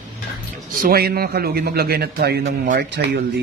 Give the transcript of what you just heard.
So ngayon mga kalugit, maglagay na tayo ng Martayoli.